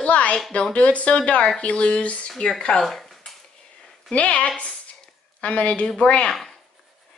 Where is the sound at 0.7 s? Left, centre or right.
Left.